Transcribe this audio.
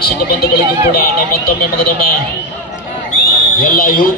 ಬಂಧುಗಳಿಗೂ ಕೂಡ ನಾವು ಮತ್ತೊಮ್ಮೆ ಮಗದೊಮ್ಮೆ ಎಲ್ಲ ಯುವಕ.